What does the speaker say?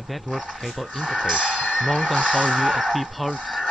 Network cable interface, more than 4 USB ports.